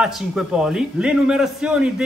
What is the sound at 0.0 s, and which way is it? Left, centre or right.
A man's voice, centre.